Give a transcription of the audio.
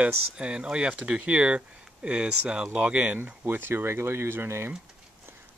And all you have to do here is log in with your regular username.